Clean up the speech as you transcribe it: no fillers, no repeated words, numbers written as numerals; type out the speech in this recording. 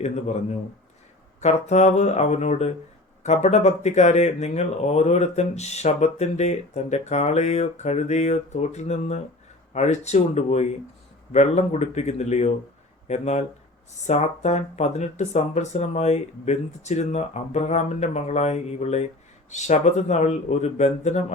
എന്ന് പറഞ്ഞു. കർത്താവ് അവനോട്, കപടഭക്തിക്കാരെ, നിങ്ങൾ ഓരോരുത്തൻ ശബ്ബത്തിന്റെ തന്റെ കാളയെയോ കഴുതയെയോ തോട്ടിൽ നിന്ന് അഴിച്ചുകൊണ്ടുപോയി വെള്ളം കുടിപ്പിക്കുന്നില്ലയോ? എന്നാൽ സാത്താൻ 18 സംവത്സരമായി ബന്ധിച്ചിരുന്ന അബ്രഹാമിന്റെ മകളായ ഇവളെ ശബ്ബത്ത് നാളിൽ ഒരു ബന്ധനം.